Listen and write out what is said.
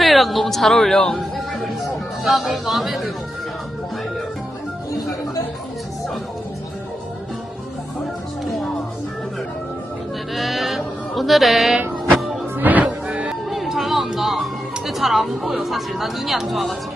이랑 너무 잘 어울려. 나 너무 마음에 들어. 오늘의 브이로그. 잘 나온다. 근데 잘 안 보여, 사실. 나 눈이 안 좋아가지고.